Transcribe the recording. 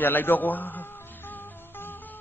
လိုက်တော့ကွာ။